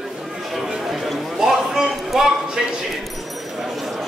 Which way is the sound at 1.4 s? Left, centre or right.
Centre.